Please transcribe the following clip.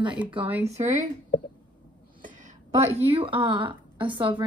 That you're going through, but you are a sovereign.